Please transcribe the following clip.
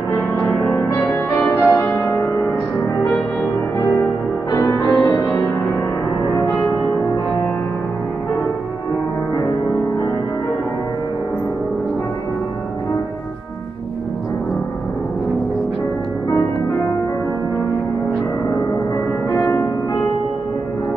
(no speech)